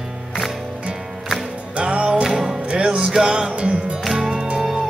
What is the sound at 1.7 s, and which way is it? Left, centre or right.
Music, right.